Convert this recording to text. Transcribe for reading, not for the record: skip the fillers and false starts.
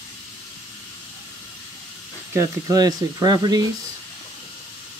Got the classic properties.